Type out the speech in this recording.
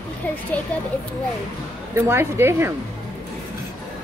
Because Jacob is lame. Then why did you date him?